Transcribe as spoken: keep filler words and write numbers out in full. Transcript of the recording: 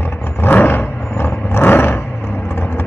(no speech)